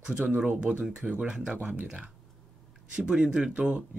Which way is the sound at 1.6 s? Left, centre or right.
Right.